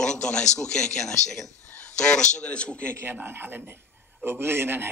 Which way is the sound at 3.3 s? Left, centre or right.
Right.